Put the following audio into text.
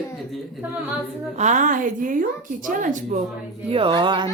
Hediye, hediye, hediye, Tamam, ağzına- hediye. Aa, hediye yok ki. Challenge bu. Yok.